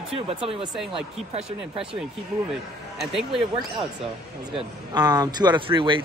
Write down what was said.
Too, but somebody was saying like keep pressuring and pressuring, keep moving, and thankfully it worked out, so it was good. 2 out of 3 weights.